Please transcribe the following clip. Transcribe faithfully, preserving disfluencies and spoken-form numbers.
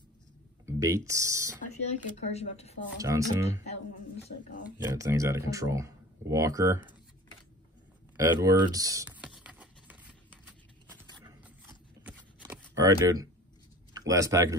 Bates. I feel like your car's about to fall. Johnson. That one's like off. Yeah, thing's out of control. Walker. Edwards. All right, dude. Last pack of